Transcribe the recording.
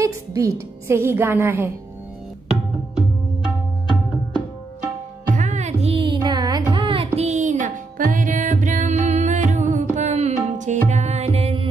6th beat से ही गाना है। धाधीना धातीना परब्रह्म रूपम चिदानंद।